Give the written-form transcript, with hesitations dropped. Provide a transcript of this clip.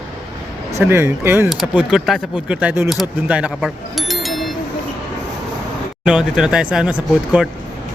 Saan na yun? Ayun, sa food court tayo, lulusot. Doon tayo nakapark. No, dito na tayo sa ano, sa food court.